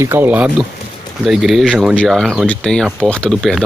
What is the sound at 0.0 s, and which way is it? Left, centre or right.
Speech, right.